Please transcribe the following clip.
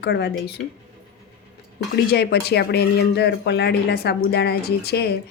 ઉકળવા દઈશું. ઉકળી જાય પછી આપણે એની અંદર પલાળેલા સાબુદાણા જે છે.